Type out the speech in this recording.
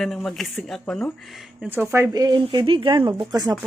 Nang magising ako, no? And so 5 a.m., kaibigan, magbukas na po.